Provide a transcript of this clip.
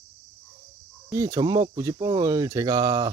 이 접목 구지뽕을 제가